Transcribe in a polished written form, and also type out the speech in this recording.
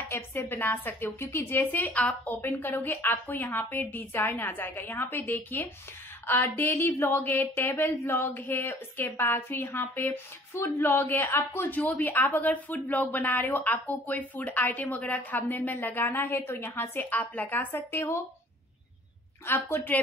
App से बना सकते हो, क्योंकि जैसे आप ओपन करोगे आपको यहाँ पे डिजाइन आ जाएगा। यहाँ पे देखिए डेली व्लॉग है, टेबल व्लॉग है, उसके बाद फिर यहाँ पे फूड व्लॉग है। आपको जो भी, आप अगर फूड व्लॉग बना रहे हो, आपको कोई फूड आइटम वगैरह थंबनेल में लगाना है तो यहाँ से आप लगा सकते हो। आपको।